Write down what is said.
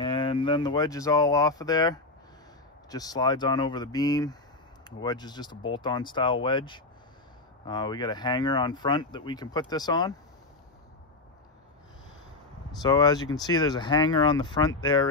And then the wedge is all off of there. Just slides on over the beam. The wedge is just a bolt-on style wedge. We got a hanger on front that we can put this on. So as you can see, there's a hanger on the front there.